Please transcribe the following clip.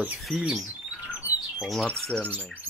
Фильм полноценный.